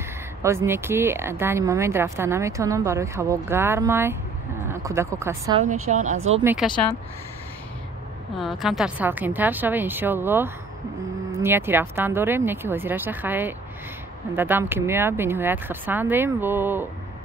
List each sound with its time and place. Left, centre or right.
0.4 s speech: centre
5.9 s speech: right
6.4 s speech: centre
8.4 s speech: centre